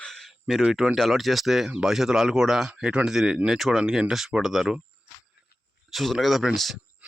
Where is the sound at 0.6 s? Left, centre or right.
Centre.